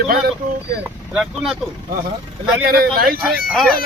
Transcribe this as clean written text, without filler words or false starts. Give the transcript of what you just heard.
બેભાન હતું કે? રડતું નતું. હા હા એટલે અત્યારે લાઈવ છે? હા.